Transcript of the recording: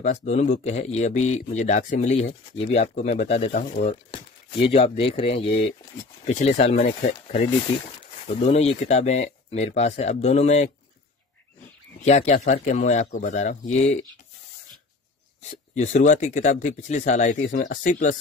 पास दोनों बुक है, ये अभी मुझे डाक से मिली है, ये भी आपको मैं बता देता हूँ। और ये जो आप देख रहे हैं ये पिछले साल मैंने खरीदी थी। तो दोनों ये किताबें मेरे पास है। अब दोनों में क्या क्या फ़र्क है मैं आपको बता रहा हूँ। ये जो शुरुआती किताब थी पिछले साल आई थी, इसमें 80+